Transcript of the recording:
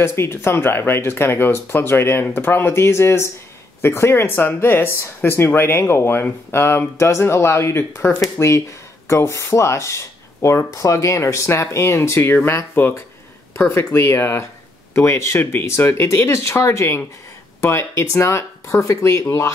USB thumb drive, right? Just kind of goes, plugs right in. The problem with these is the clearance on this new right angle one, doesn't allow you to perfectly go flush or plug in or snap into your MacBook perfectly the way it should be. So it is charging, but it's not perfectly locked.